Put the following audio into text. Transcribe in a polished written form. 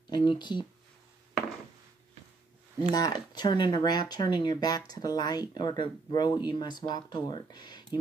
And you keep not turning around, turning your back to the light or the road you must walk toward. You